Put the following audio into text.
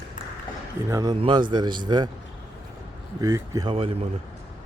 İnanılmaz derecede büyük bir havalimanı.